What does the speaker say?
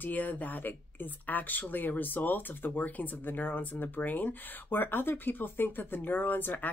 Idea that it is actually a result of the workings of the neurons in the brain, where other people think that the neurons are